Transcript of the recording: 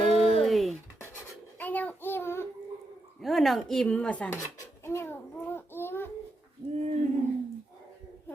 ย ไอ้น้องอิม เออน้องอิมว่าซั่น ไอ้น้องบุ้งอิม อืม